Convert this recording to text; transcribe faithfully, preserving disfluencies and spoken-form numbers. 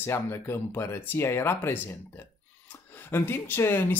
Înseamnă că împărăția era prezentă. În timp ce ni